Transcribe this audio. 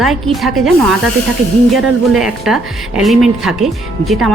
আদায় কি থাকে জানো? আদাতে থাকে জিঞ্জারল বলে একটা এলিমেন্ট থাকে, যেটা।